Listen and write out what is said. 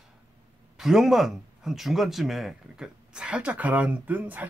부력만 한 중간쯤에 그러니까 살짝 가라앉든 살짝.